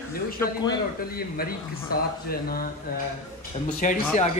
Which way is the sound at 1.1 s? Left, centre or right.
Left.